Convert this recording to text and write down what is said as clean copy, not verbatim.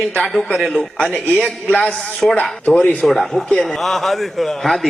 ટાઢું કરેલું અને એક ગ્લાસ સોડા, ધોરી સોડા, હું કે ને હાદી.